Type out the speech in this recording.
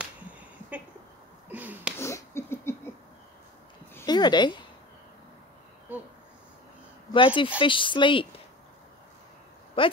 Are you ready? Where do fish sleep? Where